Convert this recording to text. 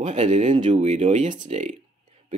Why I didn't do video yesterday?